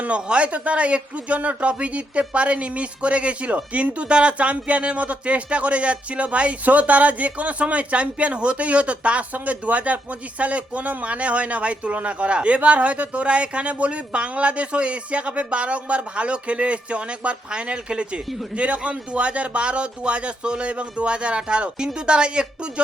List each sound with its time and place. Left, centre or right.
0.3 s speech: right
6.7 s speech: right
9.3 s a man's voice: right